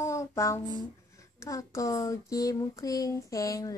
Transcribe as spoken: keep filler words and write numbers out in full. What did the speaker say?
Vòng. Có cô chim khuyên khen.